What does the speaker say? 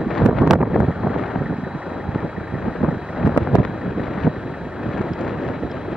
(no speech)